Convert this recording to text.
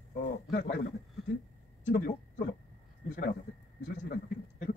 우리나라에서 많이 걸려. 푸틴 심정지로 쓰러져. 이 뉴스가 많이 나왔어요. 네. 뉴스는 사실이 아닙니다.